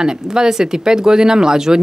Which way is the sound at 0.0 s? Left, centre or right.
Right.